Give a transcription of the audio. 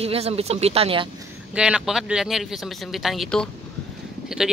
Reviewnya sempit-sempitan ya. Gak enak banget dilihatnya review sempit-sempitan gitu. Itu dia.